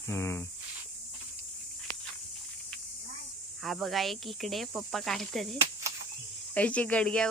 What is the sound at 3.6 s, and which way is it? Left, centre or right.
Speech, centre.